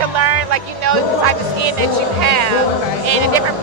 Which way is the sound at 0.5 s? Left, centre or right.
Right.